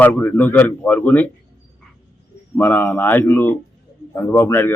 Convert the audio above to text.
2వ తారీఖు పాల్గొని మన నాయకులు చంద్రబాబు నాయుడు.